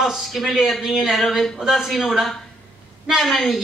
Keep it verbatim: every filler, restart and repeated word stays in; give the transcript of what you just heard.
Aske med ledningen nedover. Og da sier Ola: Neimen.